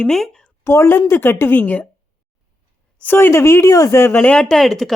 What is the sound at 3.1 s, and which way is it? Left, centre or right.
Speech, left.